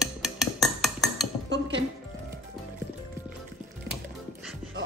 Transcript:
Pumpkin.